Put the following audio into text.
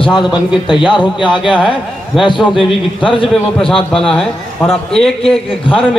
प्रसाद बन के तैयार होके आ गया है। वैष्णो देवी की तर्ज पे वो प्रसाद बना है और अब एक एक घर में।